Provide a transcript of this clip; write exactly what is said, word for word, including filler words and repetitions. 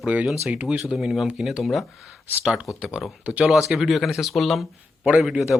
প্রয়োজন সেইটুকুই শুধু মিনিমাম কিনে তোমরা স্টার্ট করতে পারো। তো চলো, আজকে ভিডিও এখানে শেষ করলাম, পরের ভিডিওতে।